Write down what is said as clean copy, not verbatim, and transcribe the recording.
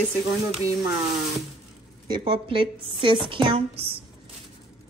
This is going to be my paper plate, 6 counts.